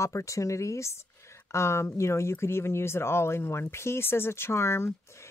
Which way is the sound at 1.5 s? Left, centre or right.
Left.